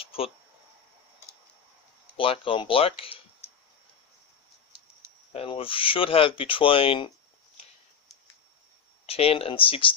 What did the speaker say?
Put black on black, and we should have between 10 and 16.